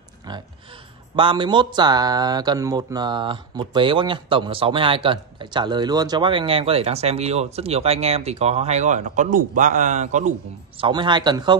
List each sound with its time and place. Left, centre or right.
0.3 s a man's voice: centre